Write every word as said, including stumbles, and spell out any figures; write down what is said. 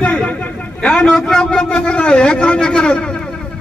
या नोकऱ्या उपलब्ध करत, हे का नाही करत?